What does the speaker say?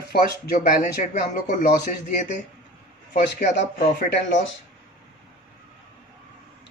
First जो balance sheet में हम लोग को लॉसेस दिए थे, फर्स्ट क्या था, profit and loss.